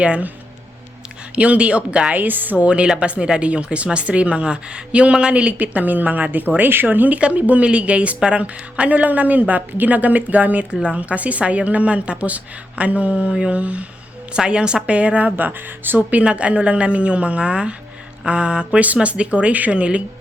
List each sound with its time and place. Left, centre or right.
0.0 s speech: right
1.4 s speech: right
2.1 s a woman's voice: right
2.6 s a woman's voice: right
15.4 s a woman's voice: right